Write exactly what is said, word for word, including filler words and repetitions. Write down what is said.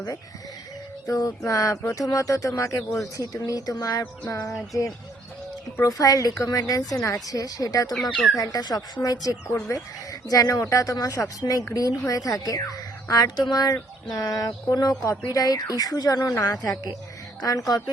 তো প্রথমত তোমাকে বলছি, তুমি তোমার যে প্রোফাইল রিকমেন্ডেশন আছে সেটা তোমার প্রোফাইলটা সবসময় চেক করবে, যেন ওটা তোমার সবসময় গ্রিন হয়ে থাকে। আর তোমার কোনো কপিরাইট ইস্যু যেন না থাকে, কারণ কপি।